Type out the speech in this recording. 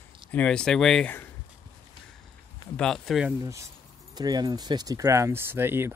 Anyways, they weigh about 300, 350 grams. They eat.